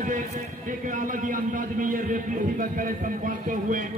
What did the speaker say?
एक अलग ही अंदाज में ये रेफरी का कार्य संभालते हुए।